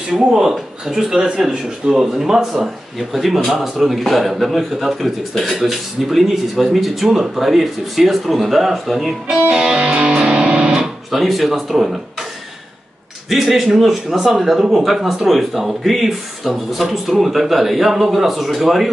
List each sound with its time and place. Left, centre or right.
0.2 s a man's voice: centre
9.3 s speech: right
9.7 s music: right
11.1 s speech: centre
13.3 s a man's voice: centre